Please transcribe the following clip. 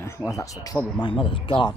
Well, that's the trouble, my mother's garden.